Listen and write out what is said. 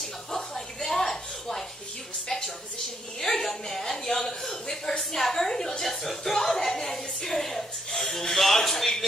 A book like that. Why, if you respect your position here, young man, young whippersnapper, you'll just withdraw that manuscript. I will not be.